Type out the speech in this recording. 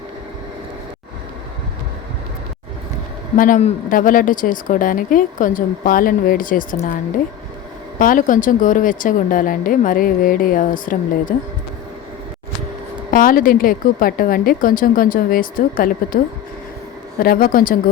మనం రవ్వ లడ్డు చేసుకోవడానికి కొంచెం పాలను వేడి చేస్తున్నా అండి. పాలు కొంచెం గోరువెచ్చగా ఉండాలండి, మరీ వేడి అవసరం లేదు. పాలు దీంట్లో ఎక్కువ పట్టవండి, కొంచెం కొంచెం వేస్తూ కలుపుతూ రవ్వ కొంచెం.